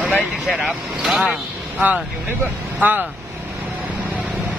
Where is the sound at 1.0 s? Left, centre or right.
Centre.